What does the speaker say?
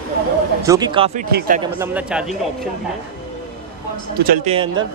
जो कि काफ़ी ठीक ठाक है, मतलब चार्जिंग का ऑप्शन भी है। तो चलते हैं अंदर।